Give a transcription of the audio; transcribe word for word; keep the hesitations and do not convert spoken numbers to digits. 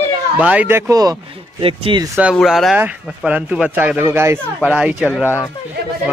भाई देखो एक चीज सब उड़ा रहा है बस, परंतु बच्चा के देखो गाइस पढ़ाई चल रहा है।